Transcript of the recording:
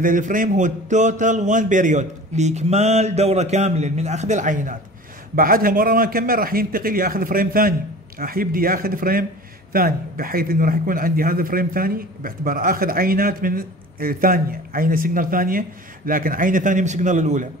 إذا ال frame هو ال total 1 period لاكمال دوره كاملة من اخذ العينات. بعدها مرة ما كمل راح ينتقل ياخذ frame ثاني، راح يبدي ياخذ frame ثاني، بحيث انه راح يكون عندي هذا frame ثاني باعتبار اخذ عينات من ثانية، عينه signal ثانية، لكن عينه ثانية من ال signal الأولى.